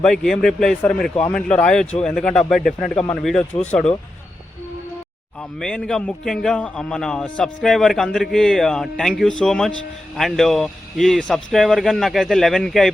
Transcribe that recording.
అబ్బాయికి ఏం రిప్లై ఇస్తారో మీరు కామెంట్లో రాయొచ్చు, ఎందుకంటే అబ్బాయి డెఫినెట్గా మన వీడియో చూస్తాడు. మెయిన్గా ముఖ్యంగా మన సబ్స్క్రైబర్కి అందరికీ thank you so much. And ఈ సబ్స్క్రైబర్ కానీ నాకైతే 11K.